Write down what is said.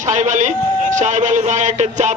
সাহেব আলী ভাই একটা চাপ।